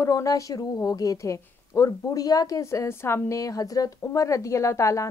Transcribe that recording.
रोना शुरू हो गए थे और बुढ़िया के सामने हज़रत उमर रदी अल्लाह ताला।